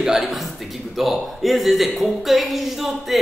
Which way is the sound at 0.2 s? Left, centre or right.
Centre.